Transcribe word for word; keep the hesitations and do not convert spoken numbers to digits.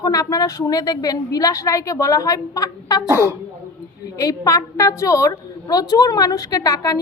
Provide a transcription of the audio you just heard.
এখন আপনারা শুনে দেখবেন বিলাস রায়কে বলা হয় পাট্টা চোর। এই পাট্টা চোর প্রচুর মানুষকে টাকা।